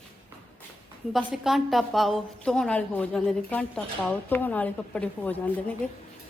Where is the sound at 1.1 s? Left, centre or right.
Centre.